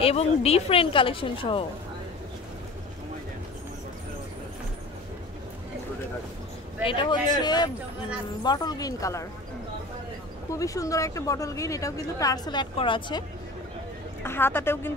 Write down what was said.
এবং different collection সহ। এটা হচ্ছে bottle green colour, খুবই সুন্দর একটা বটল গ্রিন। এটাও কিন্তু টার্সেল অ্যাড করা আছে, হাতাটাও কিন্তু।